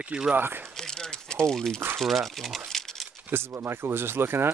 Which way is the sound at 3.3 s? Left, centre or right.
Right.